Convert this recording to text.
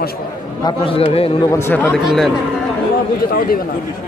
8 মাসের গাভিন, 49,000 টাকা কিনলেন। তাও দেবে না।